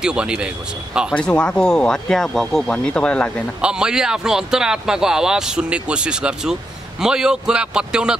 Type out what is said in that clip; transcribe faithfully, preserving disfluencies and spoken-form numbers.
त्यो भनिरहेको छ। भनेपछि उहाँको हत्या भएको भन्ने तपाईँलाई लाग्दैन? मैले आफ्नो अन्तरात्माको आवाज सुन्ने कोसिस गर्छु। म यो कुरा पत्याउन।